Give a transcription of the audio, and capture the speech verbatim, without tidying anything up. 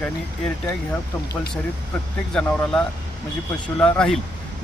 आणि एअरटॅग ह्या कंपल्सरी प्रत्येक जनावराला म्हणजे पशुला राहील.